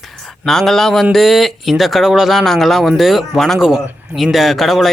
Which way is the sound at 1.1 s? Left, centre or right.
Centre.